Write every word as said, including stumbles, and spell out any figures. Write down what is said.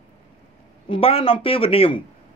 បានអំពាវនាវ។